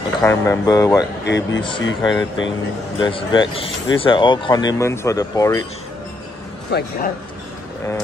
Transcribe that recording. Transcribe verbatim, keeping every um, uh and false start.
I can't remember what A B C kind of thing. There's veg. These are all condiments for the porridge. Oh my god. Uh,